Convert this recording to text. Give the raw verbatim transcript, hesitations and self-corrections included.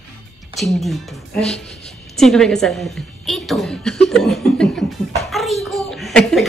Ching dito. Sino may kasalanan? Ito. Aray ko.